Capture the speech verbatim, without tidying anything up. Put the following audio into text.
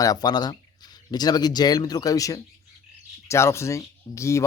આપવાના હતા. નીચેના પૈકી જેલ મિત્રો કયું છે? ચાર ઓપ્શન છે. ઘી.